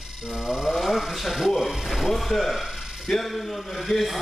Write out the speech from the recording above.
Так, вот так. Первый номер 10.